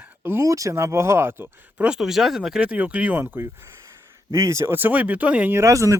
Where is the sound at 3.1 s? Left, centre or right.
Right.